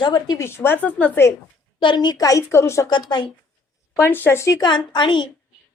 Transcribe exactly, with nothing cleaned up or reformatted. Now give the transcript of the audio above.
माझ्यावरती विश्वासच नसेल तर मी काहीच करू शकत नाही. पण शशिकांत आणि.